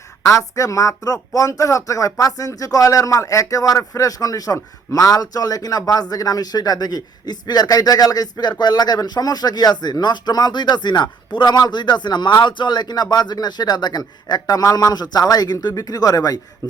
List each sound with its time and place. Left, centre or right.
0.3 s speech: left